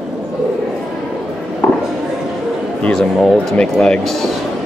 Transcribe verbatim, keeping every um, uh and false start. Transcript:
Use a mold to make legs.